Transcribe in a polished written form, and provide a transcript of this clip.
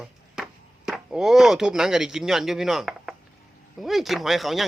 โอ้ ทุบหนังก็ได้กินย้อนอยู่พี่น้อง โอ้ย กินหอยเขายัง